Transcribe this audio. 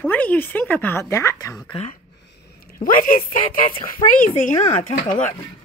What do you think about that, Tonka? What is that? That's crazy, huh? Tonka, look.